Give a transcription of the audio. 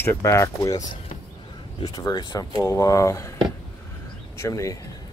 It back with just a very simple chimney.